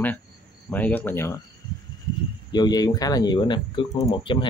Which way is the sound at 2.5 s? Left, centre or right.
Centre.